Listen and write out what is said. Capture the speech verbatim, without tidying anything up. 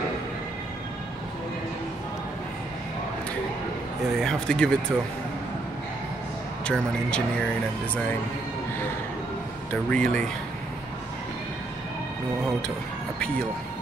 Yeah, you have to give it to German engineering and design. They really know how to appeal.